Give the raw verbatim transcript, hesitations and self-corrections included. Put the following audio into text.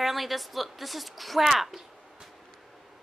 Apparently this look this is crap.